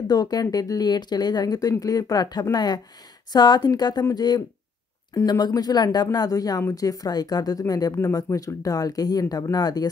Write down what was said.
2 घंटे लेट चले जाएंगे। तो इनके लिए पराठा बनाया है, साथ इनका था मुझे नमक मिर्च वाला अंडा बना दो या मुझे फ्राई कर दो, तो मैंने अब नमक मिर्च डाल के ही अंडा बना दिया।